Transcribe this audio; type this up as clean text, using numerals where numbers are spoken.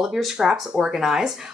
Of your scraps organized.